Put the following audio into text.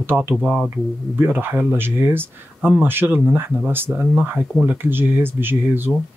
وتعطوا بعض وبيقرا حيلا جهاز. اما شغلنا نحن بس لنا حيكون لكل جهاز بجهازه.